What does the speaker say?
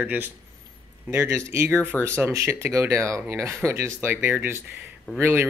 They're just eager for some shit to go down, you know, just like they're just really,